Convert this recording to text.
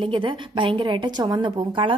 അല്ലെങ്കിൽ ഇത് ഭയങ്കരമായിട്ട് ചുമന്നു പോകും. കളർ.